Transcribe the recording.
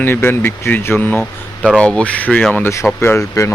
নেবেন বিক্রির জন্য, তারা অবশ্যই আমাদের শপে আসবেন।